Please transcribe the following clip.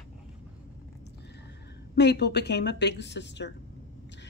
Maple became a big sister.